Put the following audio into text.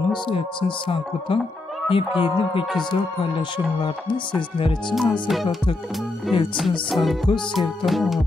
Elçin Sangu'dan yepyeni ve güzel paylaşımlarını sizler için hazırladık. Elçin Sangu Sevdan.